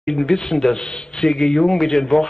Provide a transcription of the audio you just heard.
Wissen, dass C.G. Jung mit den Worten